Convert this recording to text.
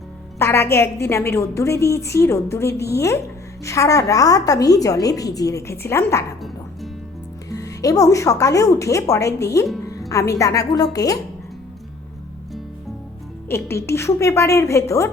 তার আগে একদিন আমি রোদ্দুরে দিয়েছি, রোদ্দুরে দিয়ে সারা রাত আমি জলে ভিজিয়ে রেখেছিলাম দানাগুলো, এবং সকালে উঠে পরের দিন আমি দানাগুলোকে একটি টিস্যু পেপারের ভেতর।